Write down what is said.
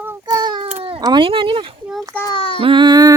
เอามานี่มานี่มา มา